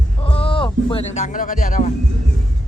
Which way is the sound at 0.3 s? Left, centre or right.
Centre.